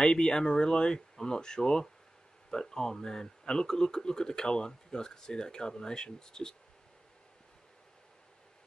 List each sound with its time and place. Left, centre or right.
0.0 s speech: left